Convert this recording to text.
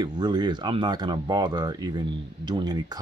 It really is. I'm not going to bother even doing any